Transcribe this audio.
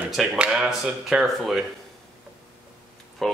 Take my acid carefully. Put a